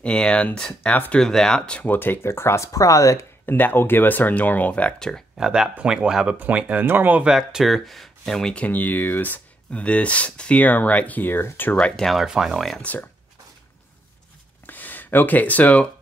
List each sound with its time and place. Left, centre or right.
0.0 s speech: centre
1.2 s speech: centre
1.9 s speech: left
3.4 s speech: left
4.9 s speech: centre
5.4 s speech: centre
7.2 s speech: centre
8.6 s speech: left
11.7 s speech: centre
12.1 s speech: centre
14.7 s speech: left